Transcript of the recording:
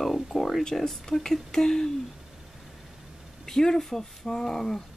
So gorgeous. Look at them. Beautiful fall.